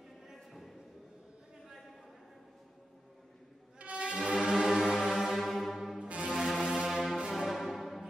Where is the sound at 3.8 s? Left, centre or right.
Right.